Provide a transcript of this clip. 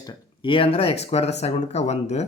A ಅಂದ್ರೆ X ಸ್ಕ್ವೇರ್ದ ಸಗುಣಕ 1.